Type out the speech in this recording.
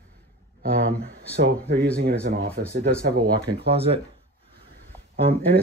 So they're using it as an office. It does have a walk-in closet. And it